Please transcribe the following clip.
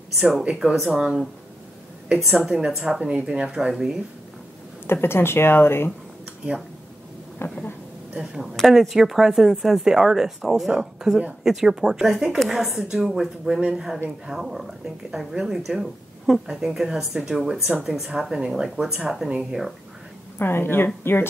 So it goes on. It's something that's happening even after I leave. The potentiality. Yeah. Okay. Definitely. And it's your presence as the artist also, because it's your portrait. But I think it has to do with women having power. I really do. I think it has to do with something's happening, like what's happening here. Right. You know? You're